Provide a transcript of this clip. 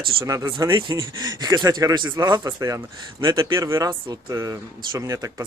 Что надо звонить и казать хорошие слова постоянно. Но это первый раз, вот, что мне так.